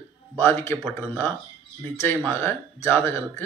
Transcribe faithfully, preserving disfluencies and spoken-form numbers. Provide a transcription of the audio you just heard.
பாதிக்கப்பட்டிருந்தால் நிச்சயமாக ஜாதகருக்கு.